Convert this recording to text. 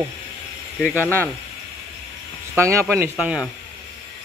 Kiri kanan. Stangnya apa nih stangnya?